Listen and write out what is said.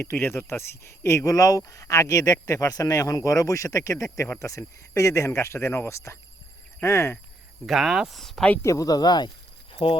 তুলে ধরতাছি। এইগুলাও আগে দেখতে পারছেন না, এখন ঘরে বসে থেকে দেখতে পারতাছেন। এই যে দেখেন গাছটা দেন অবস্থা, হ্যাঁ, গাছ ফাইটে বোঝা যায়। ফল।